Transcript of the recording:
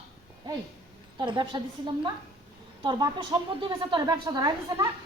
এই তোর ব্যবসা দিছিলাম না, তোর বাপের সম্পত্তি বেচে তোর ব্যবসা ধরাই দিছে না?